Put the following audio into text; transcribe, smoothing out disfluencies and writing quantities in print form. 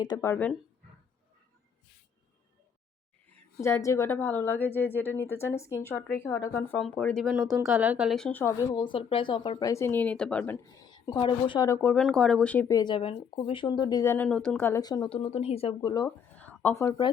নিতে পারবেন। যার যে কটা ভালো লাগে, যে যেটা নিতে চান স্ক্রিনশট রেখে অর্ডার কনফার্ম করে দিবেন। নতুন কালার কালেকশন সবই wholesale price, offer প্রাইসে নিয়ে নিতে পারবেন। ঘরে বসে অর্ডার করবেন, ঘরে বসেই পেয়ে যাবেন। খুবই সুন্দর ডিজাইনের নতুন কালেকশন, নতুন নতুন হিজাবগুলো অফার প্রাইস।